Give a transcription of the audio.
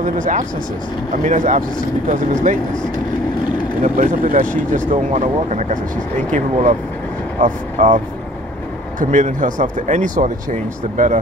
Of his absences. I mean, his absences because of his lateness. You know, but it's something that she just don't want to work on. Like I said, she's incapable of committing herself to any sort of change to better.